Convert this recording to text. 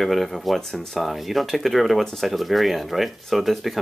Derivative of what's inside. You don't take the derivative of what's inside till the very end, right? So this becomes